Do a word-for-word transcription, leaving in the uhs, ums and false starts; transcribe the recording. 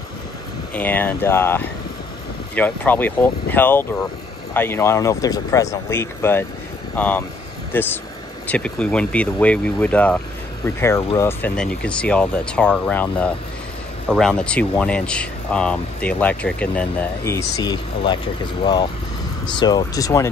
And, uh, you know, it probably hold, held, or I, you know, I don't know if there's a present leak, but, um, this typically wouldn't be the way we would, uh, repair a roof. And then you can see all the tar around the around the two one inch, um, the electric, and then the A C electric as well. So just wanted